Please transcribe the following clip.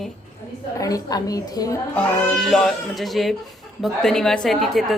आणि आम्ही इथे म्हणजे जे भक्त निवास आहे तिथे तर.